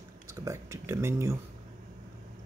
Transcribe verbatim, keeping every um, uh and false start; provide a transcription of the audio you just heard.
Let's go back to the menu.